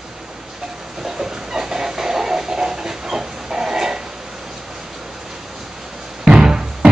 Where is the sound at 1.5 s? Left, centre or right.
Centre.